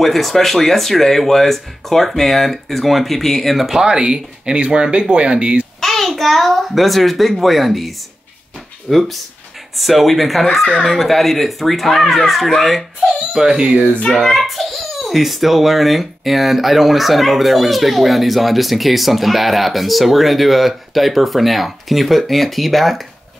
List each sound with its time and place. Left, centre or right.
0.0 s a child's voice: centre
3.5 s a child's voice: centre
3.8 s speech: right
5.8 s a child's voice: centre
13.1 s baby cry: centre
13.5 s speech: right
14.1 s a child's voice: centre